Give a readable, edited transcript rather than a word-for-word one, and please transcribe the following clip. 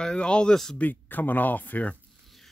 All this will be coming off here.